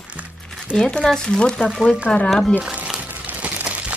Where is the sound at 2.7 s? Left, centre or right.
Centre.